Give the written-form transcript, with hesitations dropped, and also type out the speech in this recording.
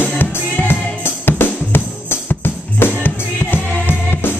Every day, every day.